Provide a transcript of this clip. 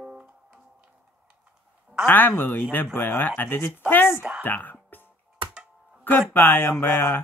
I will leave the umbrella at the bus stop. Goodbye, umbrella.